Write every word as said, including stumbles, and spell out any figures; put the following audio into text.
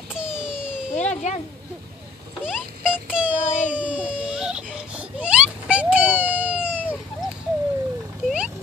Mira, Jan. Yippee! Yippee!